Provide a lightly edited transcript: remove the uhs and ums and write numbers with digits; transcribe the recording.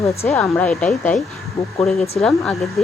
হয়েছে, আমরা এটাই তাই বুক করে গেছিলাম আগের দিন।